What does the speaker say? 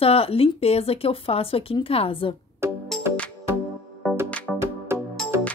Limpeza que eu faço aqui em casa.